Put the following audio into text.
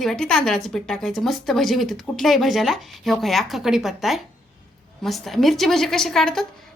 वाटी तांदळाचं पीठ टाकायचं, मस्त भजी होतात कुठल्याही भज्याला. हे काय अख्खा कढीपत्ता आहे, मस्त. मिरची भजी कसे काढतात?